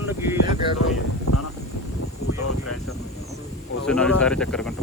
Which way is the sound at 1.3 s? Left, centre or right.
Left.